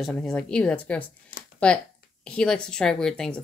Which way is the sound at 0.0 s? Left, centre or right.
Centre.